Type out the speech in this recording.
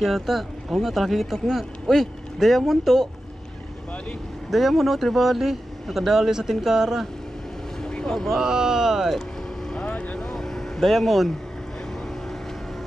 Yata. Oo nga, talakitok nga. Uy, diamond to. Diamond oh, trevally. Nakadali sa Tenkara. Alright. Diamond.